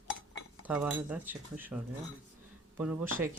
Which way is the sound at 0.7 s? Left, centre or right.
Centre.